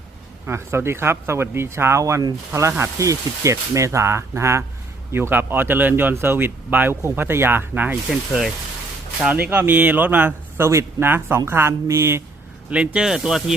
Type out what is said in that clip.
สวัสดีครับ สวัสดีเช้าวันพฤหัสที่ 17 เมษายนนะฮะ อยู่กับอเจริญยนต์เซอร์วิส by อุคงพัทยานะ อีกเช่นเคย เช้านี้ก็มีรถมาเซอร์วิสนะสองคันมี เรนเจอร์ตัว T